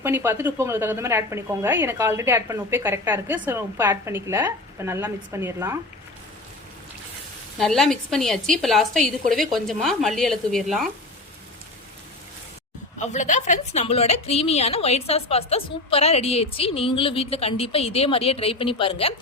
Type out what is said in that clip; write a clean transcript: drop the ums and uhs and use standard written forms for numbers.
பண்ணி பார்த்துட்டு உப்பு உங்களுக்கு தகுந்த மாதிரி ஆட் பண்ணிக்கோங்க. எனக்கு ஆல்ரெடி ஆட் பண்ண உப்பே கரெக்டாக இருக்குது. ஸோ உப்பு ஆட் பண்ணிக்கல. இப்போ நல்லா மிக்ஸ் பண்ணிடலாம். நல்லா மிக்ஸ் பண்ணியாச்சு. இப்போ லாஸ்ட்டாக இது கூடவே கொஞ்சமாக மல்லி இலை தூவிடலாம். அவ்வளோதான் ஃப்ரெண்ட்ஸ், நம்மளோட க்ரீமியான white sauce pasta சூப்பராக ரெடி ஆயிடுச்சு. நீங்களும் வீட்டில் கண்டிப்பாக இதே மாதிரியே ட்ரை பண்ணி பாருங்கள்.